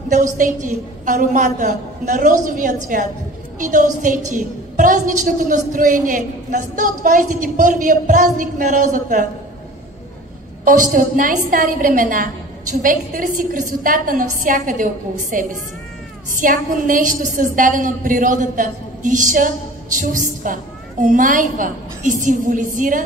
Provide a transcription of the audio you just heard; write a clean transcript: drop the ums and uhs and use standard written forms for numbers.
Да усети аромата на розовия цвят и да усети празничното настроение на 121-я празник на розата. Още от най-стари времена човек търси красотата навсякъде около себе си. Всяко нещо, създадено от природата, диша, чувства, омайва и символизира.